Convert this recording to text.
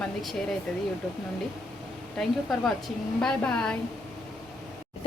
మందికి షేర్ అవుతుంది యూట్యూబ్ నుండి. Thank you for watching. Bye bye.